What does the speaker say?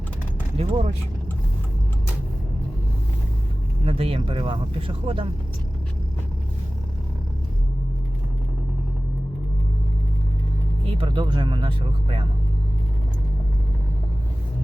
Ліворуч. Надаємо перевагу пішоходам. І продовжуємо наш рух прямо.